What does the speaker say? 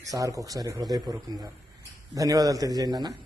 సార్కు ఒకసారి హృదయపూర్వకంగా ధన్యవాదాలు తెలియజేయండి అన్న.